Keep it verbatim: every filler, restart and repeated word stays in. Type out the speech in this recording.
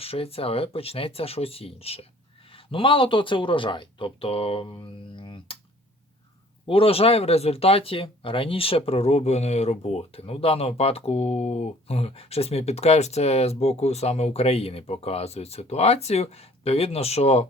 Але почнеться щось інше. Ну, мало того, це урожай. Тобто м, урожай в результаті раніше проробленої роботи. Ну, в даному випадку, щось мені підкаже, це з боку саме України показують ситуацію. Відповідно, що.